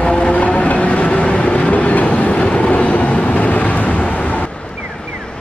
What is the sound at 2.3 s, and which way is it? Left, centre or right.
Vehicle, left.